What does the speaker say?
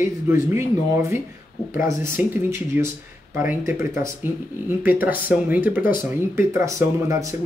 De 2009, o prazo de 120 dias para a impetração, não é interpretação, impetração do mandado de segurança.